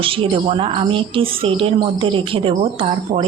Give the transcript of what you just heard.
বসিয়ে দেবো না, আমি একটি শেডের মধ্যে রেখে দেবো, তারপরে।